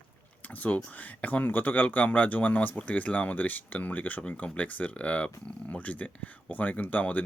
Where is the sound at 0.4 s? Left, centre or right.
Left.